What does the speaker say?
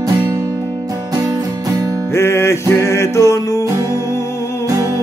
Έχε το νου.